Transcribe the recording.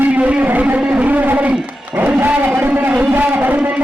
வீரர்களை உற்சாகப்படுத்தின. உற்சாகப்படுத்துங்கள்.